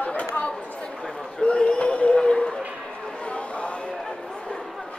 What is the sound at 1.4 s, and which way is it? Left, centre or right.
A man's voice, left.